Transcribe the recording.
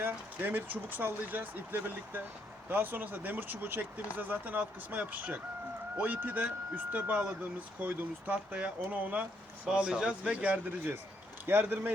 Demir çubuk sallayacağız iple birlikte. Daha sonrasında demir çubuğu çektiğimizde zaten alt kısma yapışacak. O ipi de üste bağladığımız, koyduğumuz tahtaya ona ona bağlayacağız ve gerdireceğiz. Gerdirme.